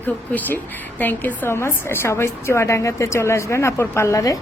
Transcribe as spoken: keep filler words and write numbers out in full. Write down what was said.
খুব খুশি। Thank you so much. সবাই চুয়াডাঙ্গাতে চলে আসবেন আপুর পার্লারে।